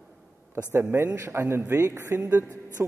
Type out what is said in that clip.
Dass der Mensch einen Weg findet zu